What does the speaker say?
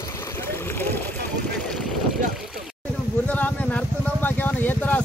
బురదరా మేము నడుతున్నాం, మాకేమైనా చేస్తారా?